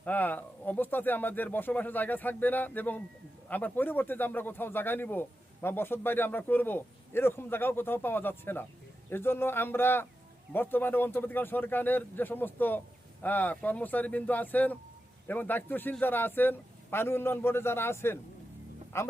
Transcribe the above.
অবস্থাতে আমাদের বসবাসের জায়গা থাকবে না এবং আবার পরিবর্তে যে আমরা কোথাও জায়গা নিব বা বসত বাড়ি আমরা করব, এরকম জায়গাও কোথাও পাওয়া যাচ্ছে না। এজন্য আমরা বর্তমানে অন্তর্বর্তীকালীন সরকারের যে সমস্ত কর্মচারীবৃন্দ আছেন এবং দায়িত্বশীল যারা আছেন, পানি উন্নয়ন বোর্ডে যারা আছেন, আমরা।